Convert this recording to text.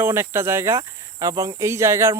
একটা জায়গা এবং এই জায়গার।